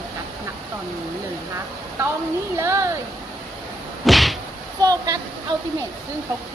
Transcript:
กัสณตอนนี้เลยนะคะตรงนี้เลย Focus Ultimate ซึ่งเขา